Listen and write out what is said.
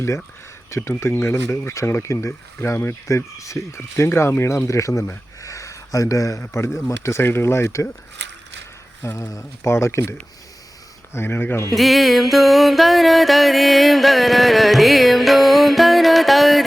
ഇല്ല. ചുറ്റും തെങ്ങുകളുണ്ട്, വൃക്ഷങ്ങളൊക്കെ ഉണ്ട്. കൃത്യം ഗ്രാമീണ അന്തരീക്ഷം തന്നെ. അതിന്റെ മറ്റ് സൈഡുകളായിട്ട് പാടമൊക്കെ ഉണ്ട്. അങ്ങനെയാണ് കാണുന്നത്. Dim dum da da da dim da da da dim dum da da da.